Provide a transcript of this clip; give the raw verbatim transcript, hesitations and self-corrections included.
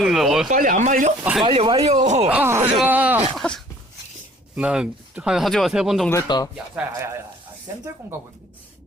빨리 안 말려? 말려 말려. 아, 하지마. 난 한 하지마 세 번 정도 했다. 야, 야, 야, 야, 야, 쌤 될 건가 본데.